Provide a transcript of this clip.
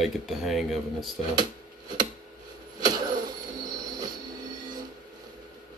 Get the hang of it and stuff.